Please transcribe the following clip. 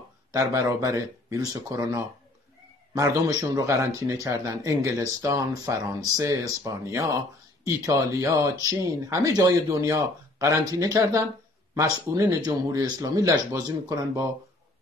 در برابر ویروس کرونا مردمشون رو قرنطینه کردن. انگلستان، فرانسه، اسپانیا، ایتالیا، چین، همه جای دنیا قرنطینه کردن. مسئولین جمهوری اسلامی لجبازی می‌کنن با.